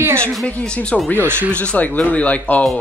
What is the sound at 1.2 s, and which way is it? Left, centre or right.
Speech, right.